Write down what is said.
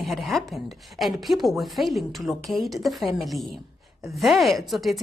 Had happened and people were failing to locate the family. There, Tsotetsi.